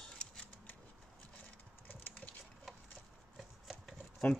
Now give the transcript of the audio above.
Un